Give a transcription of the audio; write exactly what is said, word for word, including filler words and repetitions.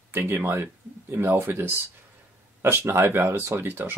Denke mal, im Laufe des ersten Halbjahres sollte ich da schon